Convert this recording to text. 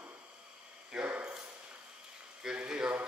Heel. Good heel.